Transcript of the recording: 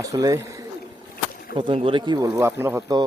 আসলে নতুন করে কি বলবো, আপনারা হয়তো।